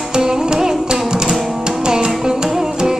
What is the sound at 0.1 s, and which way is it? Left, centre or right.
Music, right.